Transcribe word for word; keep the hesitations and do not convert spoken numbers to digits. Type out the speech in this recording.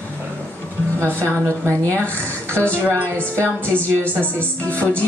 On va faire une autre manière. Close your eyes, ferme tes yeux, ça c'est ce qu'il faut dire.